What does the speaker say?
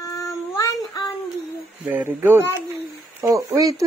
One only. Very good. Daddy. Oh, wait.